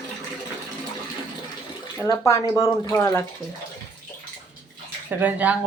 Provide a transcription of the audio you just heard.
याला पाणी भरून ठेवावं लागतं. सगळ्यांच्या.